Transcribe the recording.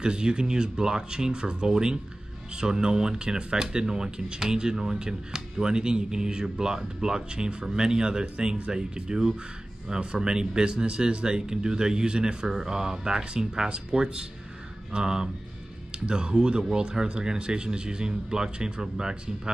Because you can use blockchain for voting, so no one can affect it, no one can change it, no one can do anything. You can use your blockchain for many other things that you could do, for many businesses that you can do. They're using it for vaccine passports. The WHO, the World Health Organization, is using blockchain for vaccine